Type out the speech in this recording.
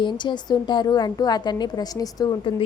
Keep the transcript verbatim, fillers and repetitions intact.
ఏం చేస్తుంటారు అంటూ అతన్ని ప్రశ్నిస్తూ ఉంటుంది.